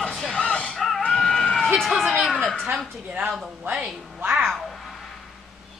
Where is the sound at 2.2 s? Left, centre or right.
Centre.